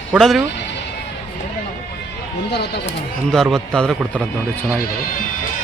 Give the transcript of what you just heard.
ಕೊಡೋದ್ರಿ ಇವು? 1.60 ಆದರೆ ಕೊಡ್ತಾರಂತ ನೋಡಿ, ಚೆನ್ನಾಗಿದಾವೆ.